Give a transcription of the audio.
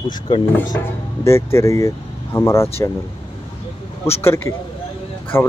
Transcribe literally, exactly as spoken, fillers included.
Pushkar news देखते रहिए हमारा चैनल। पुष्कर की खबर।